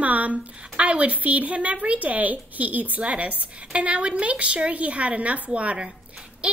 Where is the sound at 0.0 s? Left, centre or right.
Right.